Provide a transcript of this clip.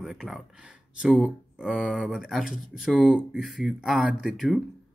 The cloud. So but the altitude, so if you add the two,